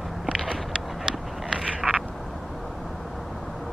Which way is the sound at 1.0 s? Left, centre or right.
Centre.